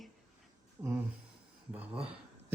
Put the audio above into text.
বাবা।